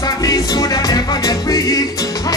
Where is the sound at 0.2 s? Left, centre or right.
Left.